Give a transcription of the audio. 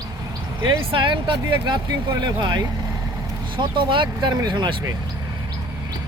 এই সায়নটা দিয়ে গ্রাফটিং করলে ভাই শতভাগ জার্মিনেশন আসবে।